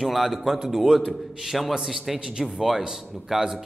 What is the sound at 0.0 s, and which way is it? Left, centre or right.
A man's voice, centre.